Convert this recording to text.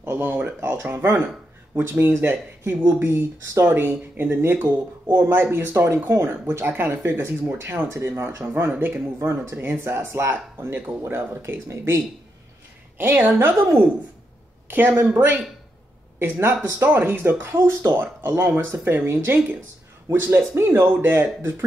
Along with Alterraun Verner, which means that he will be starting in the nickel or might be a starting corner, which I kind of figure because he's more talented than Alterraun Verner. They can move Verner to the inside slot or nickel, whatever the case may be. And another move, Cameron Brate is not the starter. He's the co-starter along with Seferian Jenkins, which lets me know that the